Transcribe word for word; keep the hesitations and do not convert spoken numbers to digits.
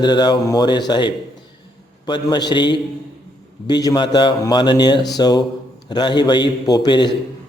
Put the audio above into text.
राव मोरे साहेब, पद्मश्री बीजमाता माननीय सौ राहीबाई पोपेरे.